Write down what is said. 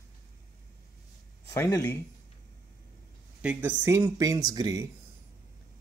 Finally, take the same Payne's grey.